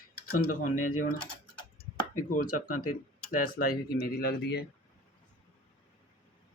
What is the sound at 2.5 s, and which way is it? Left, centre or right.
Speech, left.